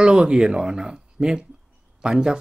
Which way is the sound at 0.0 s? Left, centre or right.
Centre.